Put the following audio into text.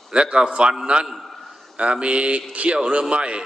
และก็ฟันนั้น มีเขี้ยวหรือไม่